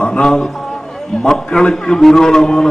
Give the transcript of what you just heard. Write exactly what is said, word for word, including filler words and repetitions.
ஆனால் மக்களுக்கு விரோதமான.